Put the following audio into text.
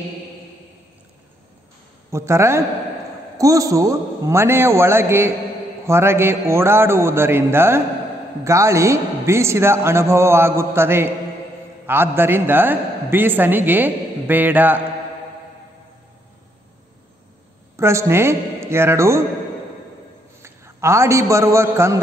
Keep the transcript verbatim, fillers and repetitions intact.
ಉತ್ತರ, ಕೂಸು ಮನೆಯ ಒಳಗೆ ಹೊರಗೆ ಓಡಾಡುವುದರಿಂದ ಗಾಳಿ ಬೀಸಿದ ಅನುಭವವಾಗುತ್ತದೆ. ಆದ್ದರಿಂದ ಬೀಸಣಿಗೆ ಬೇಡ. ಪ್ರಶ್ನೆ ಎರಡು, ಆಡಿ ಬರುವ ಕಂದ.